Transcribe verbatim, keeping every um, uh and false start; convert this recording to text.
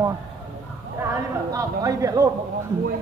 អីវាលោត។